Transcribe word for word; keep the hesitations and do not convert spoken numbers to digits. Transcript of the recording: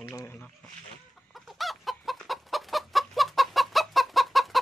Enak.